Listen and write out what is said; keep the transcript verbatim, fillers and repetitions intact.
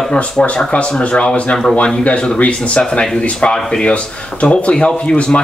Up North Sports, our customers are always number one. You guys are the reason Seth and I do these product videos to hopefully help you as much.